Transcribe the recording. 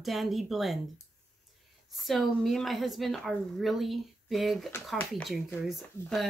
Dandy Blend. So me and my husband are really big coffee drinkers, but